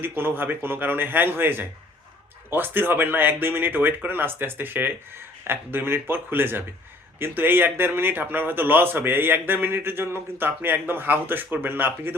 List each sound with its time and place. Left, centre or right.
0.0 s speech: right